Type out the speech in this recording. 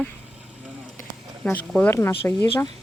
Наш кулер, наша їжа.